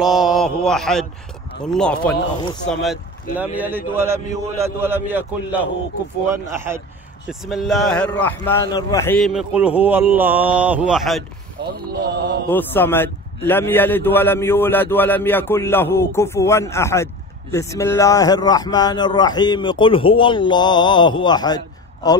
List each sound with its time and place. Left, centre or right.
0.0 s a man's voice: centre
11.9 s mantra: right
12.4 s a man's voice: centre